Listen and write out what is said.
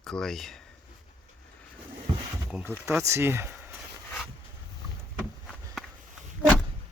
Клей комплектації.